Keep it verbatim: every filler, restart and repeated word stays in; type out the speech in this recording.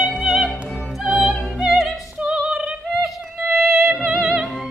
Dann will im Sturm ich nehmen.